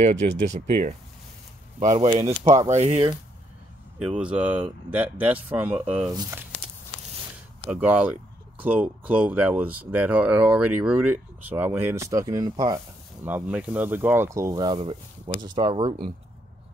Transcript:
They'll just disappear. By the way, in this pot right here, it was that's from a garlic clove that had already rooted. So I went ahead and stuck it in the pot. I'll make another garlic clove out of it once it start rooting.